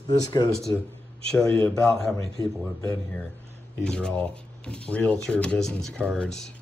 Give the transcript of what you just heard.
This goes to show you about how many people have been here. These are all realtor business cards.